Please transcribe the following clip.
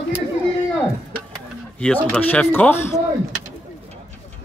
Hier ist unser Chefkoch.